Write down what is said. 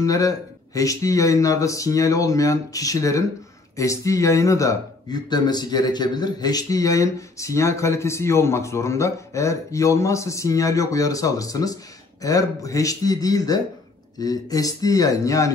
HD yayınlarda sinyali olmayan kişilerin SD yayını da yüklemesi gerekebilir. HD yayın sinyal kalitesi iyi olmak zorunda. Eğer iyi olmazsa sinyal yok uyarısı alırsınız. Eğer HD değil de SD yayın, yani